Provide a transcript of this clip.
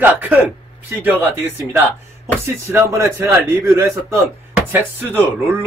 큰 피규어가 되겠습니다. 혹시 지난번에 제가 리뷰를 했었던 잭수드 롤러.